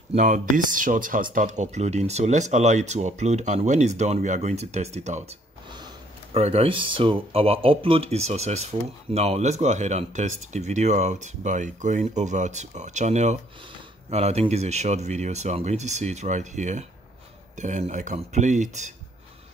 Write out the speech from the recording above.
Now this short has started uploading, so let's allow it to upload, and when it's done, we are going to test it out. Alright guys, so our upload is successful. Now let's go ahead and test the video out by going over to our channel, and I think it's a short video, so I'm going to see it right here. Then I can play it.